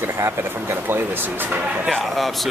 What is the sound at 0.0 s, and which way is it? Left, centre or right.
Speech, right.